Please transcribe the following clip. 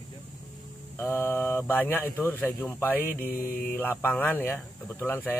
Banyak itu saya jumpai di lapangan ya. Kebetulan saya